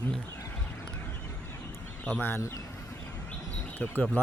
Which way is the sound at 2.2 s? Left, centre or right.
Left.